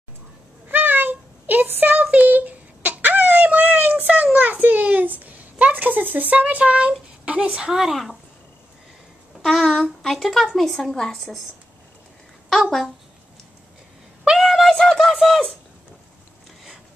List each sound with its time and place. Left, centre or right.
0.7 s a sound: right
7.2 s a woman's voice: right
7.7 s speech: centre
9.4 s a woman's voice: centre
12.4 s speech: centre
14.2 s a sound: centre